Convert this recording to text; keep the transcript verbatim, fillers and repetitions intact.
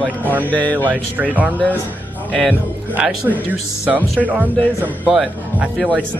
Like arm day, like straight arm days. And I actually do some straight arm days, but I feel like since